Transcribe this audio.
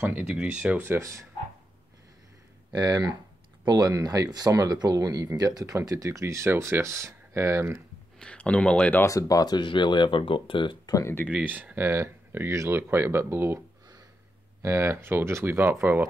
20 degrees Celsius. Probably in the height of summer they probably won't even get to 20 degrees Celsius. I know my lead acid batteries rarely ever got to 20 degrees. They're usually quite a bit below. So I'll just leave that for a